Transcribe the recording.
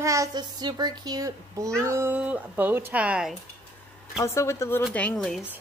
Has a super cute blue bow tie, also with the little danglies.